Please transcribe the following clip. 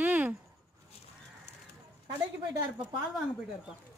கடைக்கு போயிட்டாருப்பா, பால் வாங்க போயிட்டாருப்பா.